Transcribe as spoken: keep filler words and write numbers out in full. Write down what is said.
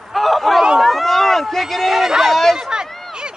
Oh, come on, kick it in, guys.